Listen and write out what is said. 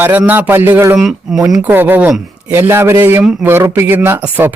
പരന്ന പല്ലുകളും മുൻകോപവും എല്ലാവരെയും വെറുപ്പിക്കുന്ന.